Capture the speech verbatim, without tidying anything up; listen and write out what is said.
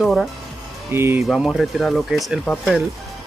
Y vamos a retirar lo que es el papel.